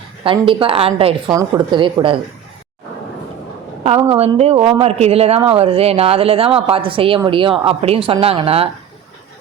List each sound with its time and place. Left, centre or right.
0.3 s a woman's voice: right
3.8 s a woman's voice: right